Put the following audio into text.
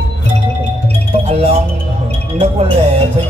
ลองนึกว่าแหล่ใช่